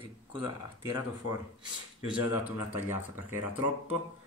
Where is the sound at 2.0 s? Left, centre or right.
Centre.